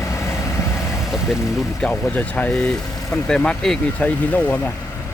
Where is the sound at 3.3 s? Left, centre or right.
Centre.